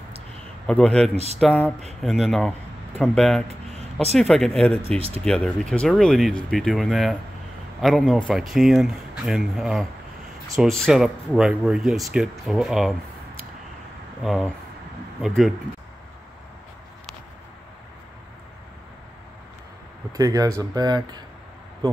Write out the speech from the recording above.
I'll go ahead and stop, and then I'll come back. I'll see if I can edit these together because I really needed to be doing that. I don't know if I can, and so it's set up right where you just get a good. Okay guys, I'm back.